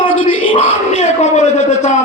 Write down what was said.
যদি ঈমান নিয়ে কবরে যেতে চান।